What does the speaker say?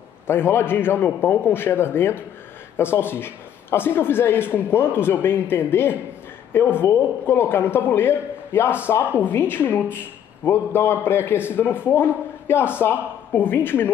Tá enroladinho já o meu pão com o cheddar dentro e a salsicha. Assim que eu fizer isso com quantos eu bem entender, eu vou colocar no tabuleiro e assar por 20 minutos. Vou dar uma pré-aquecida no forno e assar por 20 minutos.